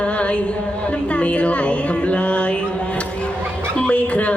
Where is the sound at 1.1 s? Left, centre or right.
Left.